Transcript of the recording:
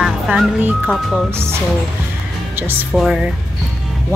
Family, couples. So just for